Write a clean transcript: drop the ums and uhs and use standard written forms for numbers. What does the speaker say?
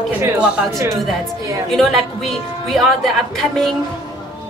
Can we go about to do that? Yeah. You know, like we are the upcoming.